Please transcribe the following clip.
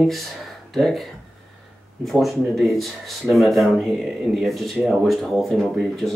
Deck. Unfortunately, it's slimmer down here in the edges here. I wish the whole thing would be just